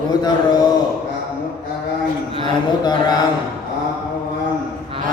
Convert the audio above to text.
Buddharo. Anuttaraṃ. Anuttaraṃ. Ābhavaṃ.